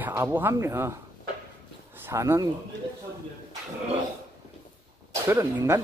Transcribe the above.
아부하며 사는 그런 인간.